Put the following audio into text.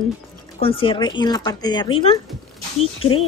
Con cierre en la parte de arriba. Y creo